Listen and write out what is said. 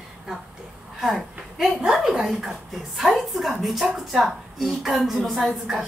なっています。はい。何がいいかって、サイズがめちゃくちゃいい感じのサイズ感。